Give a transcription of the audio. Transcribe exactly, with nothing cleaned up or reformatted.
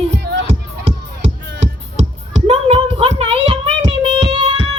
หนุ่มๆคนไหนยังไม่มีเมีย